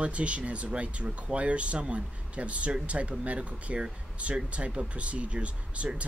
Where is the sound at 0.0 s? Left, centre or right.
Right.